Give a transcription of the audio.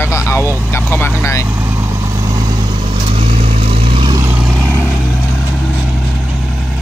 แล้วก็เอากลับเข้ามาข้างใน